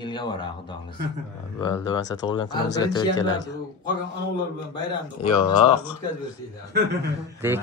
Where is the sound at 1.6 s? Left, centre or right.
Centre.